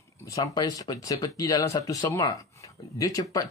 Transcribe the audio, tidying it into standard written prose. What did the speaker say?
Sampai seperti dalam satu semak. Dia cepat.